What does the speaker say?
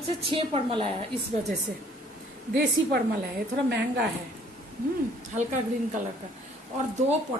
से 6 परमल आया इस वजह से, देसी परमल है, ये थोड़ा महंगा है, हल्का ग्रीन कलर का। और 2।